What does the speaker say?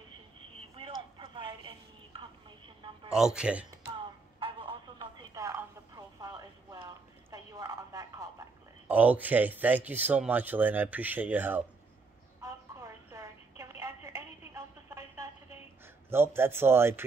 Sheet. We don't provide any confirmation numbers. Okay. I will also notate that on the profile as well, that you are on that callback list. Okay. Thank you so much, Elena. I appreciate your help. Of course, sir. Can we answer anything else besides that today? Nope, that's all. I appreciate.